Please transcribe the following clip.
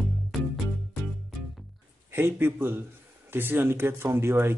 Hey people, this is Aniket from DIY.